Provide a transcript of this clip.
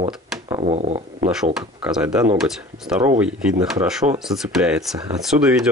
Вот, нашел, как показать, да, ноготь здоровый, видно хорошо, зацепляется. Отсюда ведет.